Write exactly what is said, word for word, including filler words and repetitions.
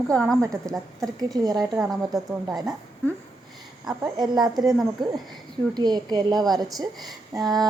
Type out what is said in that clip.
കാണാൻ പറ്റത്തില്ല, അത്രയ്ക്ക് ക്ലിയറായിട്ട് കാണാൻ പറ്റാത്തതുകൊണ്ടാണ്. അപ്പോൾ എല്ലാത്തിനെയും നമുക്ക് ക്യൂട്ടിയൊക്കെ എല്ലാം വരച്ച്.